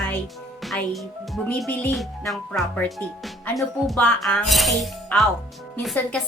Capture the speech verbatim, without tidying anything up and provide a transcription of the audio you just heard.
Ay bumibili ng property. Ano po ba ang take out? Minsan kasi